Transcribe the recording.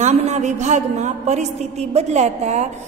નામના વિભાગમાં પરિસ્થિતિ બદલાતા.